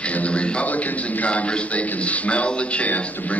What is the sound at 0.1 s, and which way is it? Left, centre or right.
A man's voice, left.